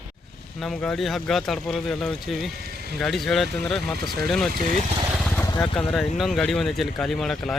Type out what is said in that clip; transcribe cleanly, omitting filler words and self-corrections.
ನಮ್ಮ ಗಾಡಿ ಹಗ್ಗ ತಡ್ಪರೋದು ಎಲ್ಲ ಹಚ್ಚೀವಿ. ಗಾಡಿ ಹೇಳತ್ತಂದ್ರೆ ಮತ್ತು ಸೈಡನ್ನು ಹಚ್ಚೀವಿ. ಯಾಕಂದ್ರೆ ಇನ್ನೊಂದು ಗಾಡಿ ಬಂದೈತಿ ಇಲ್ಲಿ ಖಾಲಿ ಮಾಡಕ್ಕೆ.